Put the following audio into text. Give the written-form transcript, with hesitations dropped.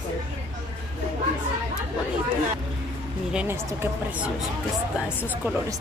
Bonito. Miren esto, qué precioso que está. Esos colores.